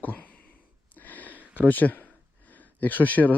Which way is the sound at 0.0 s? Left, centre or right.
Left.